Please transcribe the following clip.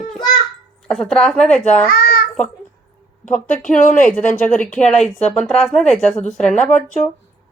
असा त्रास नाही द्यायचा, फक्त खेळून यायचं त्यांच्या घरी, खेळायचं, पण त्रास नाही द्यायचा असं दुसऱ्यांना बच्चो.